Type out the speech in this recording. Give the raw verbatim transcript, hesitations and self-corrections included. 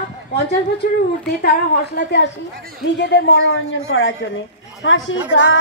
পঞ্চাশ বছরের ঊর্ধ্বে তারা হসলাতে আসি নিজেদের মনোরঞ্জন করার জন্যে। হাসি গান।